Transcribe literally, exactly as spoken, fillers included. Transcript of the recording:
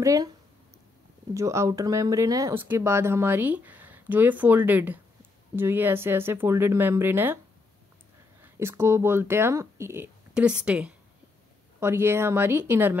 Membrane जो outer membrane है, उसके बाद हमारी जो ये फोल्डेड, जो ये ऐसे ऐसे फोल्डेड मेम्ब्रेन है, इसको बोलते हैं हम क्रिस्टे, और ये है हमारी इनर।